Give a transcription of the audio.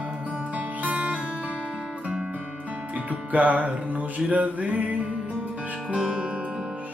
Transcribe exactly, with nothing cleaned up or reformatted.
E tocar no giradiscos.